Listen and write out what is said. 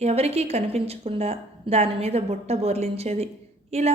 ఎవరికీ కనిపించకుండా దాని మీద బుట్ట బోర్లించేది. ఇలా.